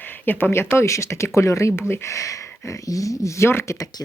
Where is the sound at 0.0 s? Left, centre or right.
Left.